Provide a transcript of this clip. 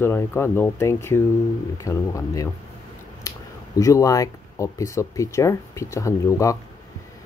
하니까 no thank you 이렇게 하는 것 같네요. Would you like a piece of pizza? 피자 한 조각.